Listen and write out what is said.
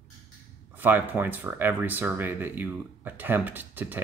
5 points for every survey that you attempt to take.